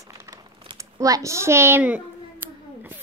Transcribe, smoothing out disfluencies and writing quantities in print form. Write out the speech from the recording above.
Which